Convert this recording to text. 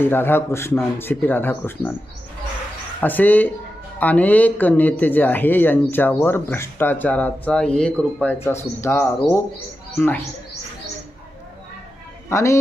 Radhakrishnan, CP Radhakrishnan असे अनेक नेते जे आहे यांच्यावर भ्रष्टाचाराचा एक रुपयाचा सुद्धा आरोप नाही. आणि